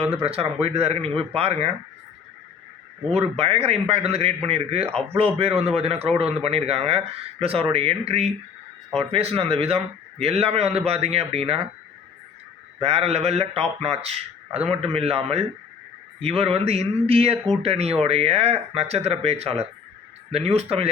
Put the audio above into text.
வந்து பிரச்சாரம் போயிட்டு தான் இருக்குது. நீங்கள் போய் பாருங்கள். ஒரு பயங்கர இம்பேக்ட் வந்து கிரியேட் பண்ணியிருக்கு. அவ்வளோ பேர் வந்து பார்த்தீங்கன்னா க்ரௌடு வந்து பண்ணியிருக்காங்க. ப்ளஸ் அவருடைய என்ட்ரி, அவர் பேசின அந்த விதம் எல்லாமே வந்து பார்த்தீங்க அப்படின்னா வேறு லெவலில் டாப் நாச். அது மட்டும் இல்லாமல் இவர் வந்து இந்திய கூட்டணியோடைய நட்சத்திர பேச்சாளர். இந்த நியூஸ் தமிழ்.